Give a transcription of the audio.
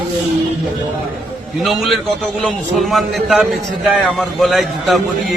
তৃণমূলের কতগুলো মুসলমান নেতা মেছেদায় আমার গলায় জুতা পরিয়ে।